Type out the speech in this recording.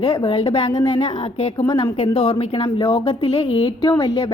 World bank എന്ന് തന്നെ കേൾക്കുമ്പോൾ നമുക്ക് എന്ത് ഓർമ്മിക്കണം? ലോകത്തിലെ ഏറ്റവും വലിയ